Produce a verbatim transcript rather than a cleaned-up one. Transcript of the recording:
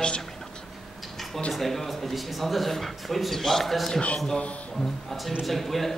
Wspólnie z Skype'em powiedzieliśmy, sądzę, że Twój przykład też się pod to włącza. A czy wyczerpuje?